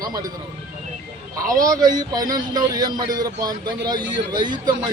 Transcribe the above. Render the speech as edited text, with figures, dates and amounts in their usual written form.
ಮಾಡಿದ್ರು. ಆವಾಗ ಈ ಫೈನಾನ್ಸ್ನವ್ರು ಏನು ಮಾಡಿದ್ರಪ್ಪ ಅಂತಂದ್ರೆ, ಈ ರೈತ.